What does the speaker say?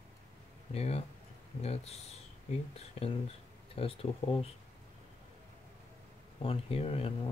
Yeah, that's it. And it has two holes, one here and